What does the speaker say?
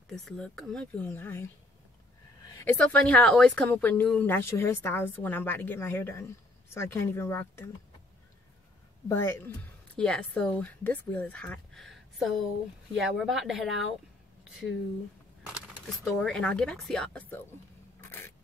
This look. I'm not even gonna lie. It's so funny how I always come up with new natural hairstyles when I'm about to get my hair done. So I can't even rock them. But yeah, so this wheel is hot. So yeah, we're about to head out to the store and I'll get back to y'all. So.